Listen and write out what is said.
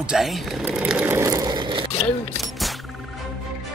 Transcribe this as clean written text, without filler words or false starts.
Day. Don't.